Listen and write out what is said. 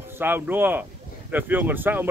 Saunoa le afioga i le Sao.